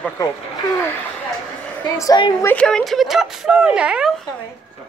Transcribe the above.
Back up. So we're going to the top floor now. Sorry.